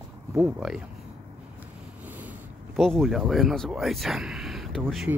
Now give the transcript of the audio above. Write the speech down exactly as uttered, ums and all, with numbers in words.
Буває. Погуляли, називається. Товариші.